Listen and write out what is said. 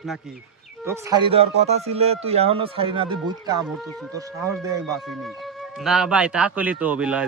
নাকি? তোকে ছাড়ি দেওয়ার কথা ছিল, তুই এখনো ছাড়ি না দি বহুত কাম হতো, তোর সাহস দিয়ে আমি বাঁচিনি। না ভাই, তা কইলি তো অবিলয়।